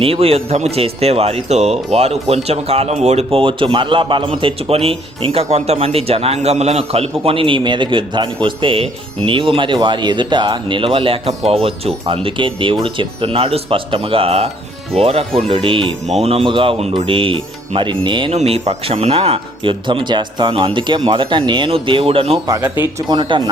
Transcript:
నీవు యుద్ధము చేస్తే వారితో వారు కొంచెం కాలం ఓడిపోవచ్చు, మరలా బలము తెచ్చుకొని ఇంకా కొంతమంది జనాంగములను కలుపుకొని నీ మీదకి యుద్ధానికి వస్తే నీవు మరి వారి ఎదుట నిలవలేకపోవచ్చు. అందుకే దేవుడు చెప్తున్నాడు స్పష్టముగా, ఓరకుండుడి, మౌనముగా ఉండుడి, మరి నేను మీ పక్షమున యుద్ధం చేస్తాను. అందుకే మొదట నేను దేవుడను, పగ తీర్చుకొనుట.